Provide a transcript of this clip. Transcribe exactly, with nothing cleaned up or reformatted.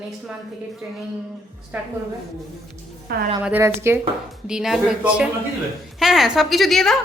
Next month থেকে training start করবে। আর আমাদের আজকে ডিনার হচ্ছে। হ্যাঁ হ্যাঁ, সব কিছু দিয়ে দাও।